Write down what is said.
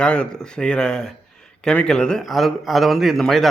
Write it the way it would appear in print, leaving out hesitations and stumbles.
செய்கிற கெமிக்கல் அது. அதை வந்து இந்த மைதா.